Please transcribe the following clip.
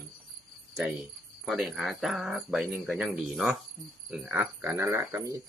ใจพอได้หาจักใบหนึ่งก็ยังดีเนาะ เออ อ่ะ ก็นั่นละ ก็มี